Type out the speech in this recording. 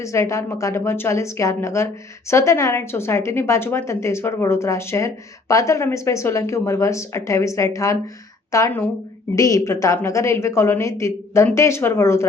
રહેઠાણ મકાન નંબર 40, જ્ઞાનનગર, સત્યનારાયણ સોસાયટીની બાજુમાં, દંતેશ્વર, વડોદરા શહેર. બાદલ રમેશભાઈ સોલંકી, ઉંમર વર્ષ 28, રહેઠાણ 93 D, Pratapnagar railway colony, Danteshwar, Vadodara.